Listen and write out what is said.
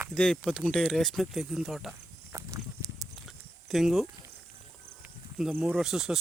ಇದೇ 20 ಗುಂಟೆ ರೇಷ್ಮೆ ತೆಂಗಿನ ತೋಟ. ತೆಂಗು ಒಂದು 3 ವರ್ಷ.